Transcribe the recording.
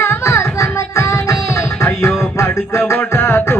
மோசம் மச்சானே. ஐயோ படுக்க போட்டா.